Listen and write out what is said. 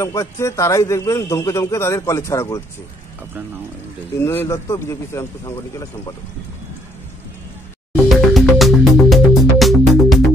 ধমকাচ্ছে, তারাই দেখবেন ধমকে ধমকে তাদের কলেজ ছাড়া করছে। আপনার নাম? ইন্দ্রনীল দত্ত, বিজেপি শ্রীরামপুর সাংগঠনিক জেলা সম্পাদক।